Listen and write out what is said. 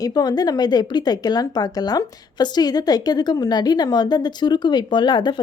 இப்போ வந்து நம்ம இதை எப்படி தைக்கலாம்னு பார்க்கலாம். ஃபஸ்ட்டு இதை தைக்கிறதுக்கு முன்னாடி நம்ம வந்து அந்த சுருக்கு வைப்போம்ல, அதை.